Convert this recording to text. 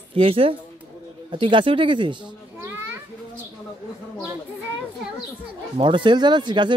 কি হয়েছে? আর তুই গাছে উঠে গেছিস? মোটরসাইকেল চালাচ্ছিস গাছে?